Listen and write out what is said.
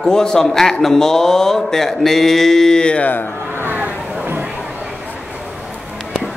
គួរសូមអនុមោទនា។